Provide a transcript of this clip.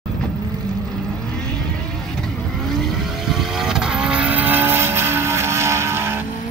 (no speech)